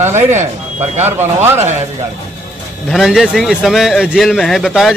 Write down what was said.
नहीं रहे हैं, सरकार बनवा रहे हैं बिगाड़ के। धनंजय सिंह इस समय जेल में है, बताया।